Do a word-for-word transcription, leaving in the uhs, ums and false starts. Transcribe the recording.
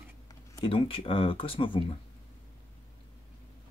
Et donc euh, Cosmovum.